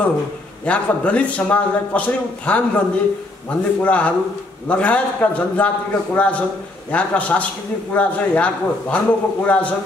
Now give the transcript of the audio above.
यहाँको दलित समाजलाई कसरी उत्थान गर्ने भन्ने कुराहरू लगायतका जनजातिका कुरा छन्, यहाँका सांस्कृतिक कुरा छन्, यहाँको धर्मको कुरा छन्।